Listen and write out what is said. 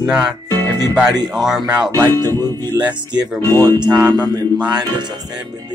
9. Everybody arm out like the movie. Let's give her more time. I'm in line. There's a family.